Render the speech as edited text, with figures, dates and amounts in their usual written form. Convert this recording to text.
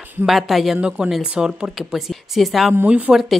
batallando con el sol porque pues sí estaba muy fuerte.